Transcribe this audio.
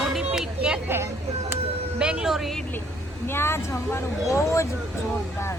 Udupi cafe, Bangalore idli, ત્યાં જમવાનું બહુ જ જોરદાર.